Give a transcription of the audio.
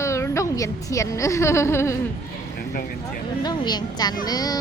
Lub nroog Vias Thias, lub nroog Vias Cas na.